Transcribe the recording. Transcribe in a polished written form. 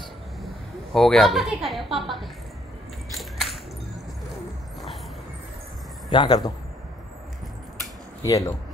हो गया अभी। पापा के करे, पापा के। यहाँ कर दो, ये लो।